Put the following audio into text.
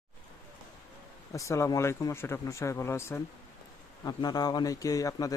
আসসালামু আলাইকুম, আশা করি আপনারা সবাই ভালো আছেন। আপনারা অনেকেই আপনাদের